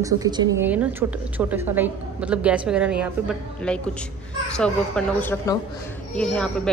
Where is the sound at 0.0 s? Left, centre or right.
Centre.